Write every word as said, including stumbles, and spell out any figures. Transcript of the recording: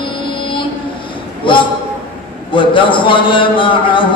ودخل معه.